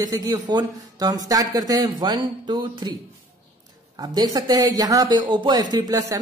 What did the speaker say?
जैसे कि ये फोन। तो हम स्टार्ट करते हैं, 1 2 3। आप देख सकते हैं यहाँ पे Oppo F3 Plus।